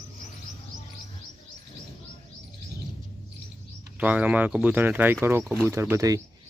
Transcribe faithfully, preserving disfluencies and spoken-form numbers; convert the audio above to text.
તો આ તમારા કબૂતરને ટ્રાય કરો, કબૂતર બધા.